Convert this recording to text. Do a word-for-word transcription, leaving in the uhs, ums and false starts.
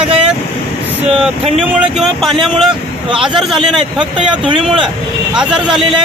थंडीमुळे किंवा पाण्यामुळे आजार झाले नाहीत, फक्त या धुळीमुळे आजार झालेले आहेत.